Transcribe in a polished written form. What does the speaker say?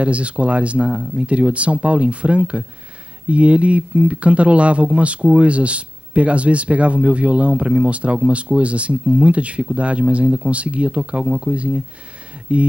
Escolares no interior de São Paulo, em Franca, e ele cantarolava algumas coisas, às vezes pegava o meu violão para me mostrar algumas coisas, assim, com muita dificuldade, mas ainda conseguia tocar alguma coisinha. E